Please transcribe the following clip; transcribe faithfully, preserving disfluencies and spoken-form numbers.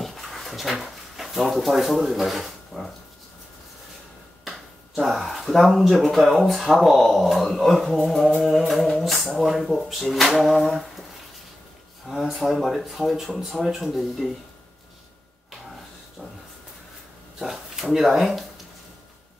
괜찮아. 너무 급하게 서두르지 말고. 어. 자, 그 다음 문제 볼까요? 사 번. 어이구, 사 번을 봅시다. 아, 사회 말이, 사회촌, 사회촌대 이 대 이. 아, 진짜. 자, 갑니다.